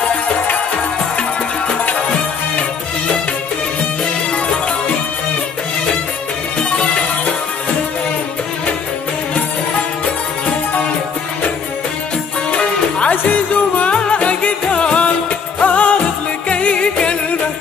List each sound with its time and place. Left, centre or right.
12.4 s music: left
15.6 s music: left
16.4 s music: left